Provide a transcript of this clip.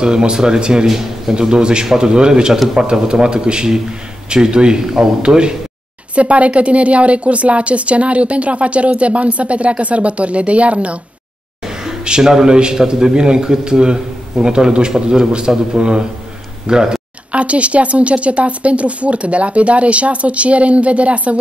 Măsura reținerii pentru 24 de ore, deci atât partea vătămată cât și cei doi autori. Se pare că tinerii au recurs la acest scenariu pentru a face rost de bani să petreacă sărbătorile de iarnă. Scenariul a ieșit atât de bine încât următoarele 24 de ore vor sta după gratii. Aceștia sunt cercetați pentru furt, delapidare și asociere în vederea săvârșirii.